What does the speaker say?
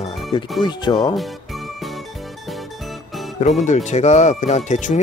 여기 또 있죠. 여러분들 제가 그냥 대충.